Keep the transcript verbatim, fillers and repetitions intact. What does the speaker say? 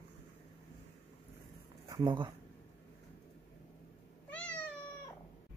밥 먹어.